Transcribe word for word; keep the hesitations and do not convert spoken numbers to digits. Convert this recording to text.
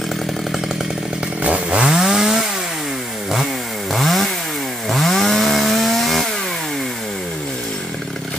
(no speech)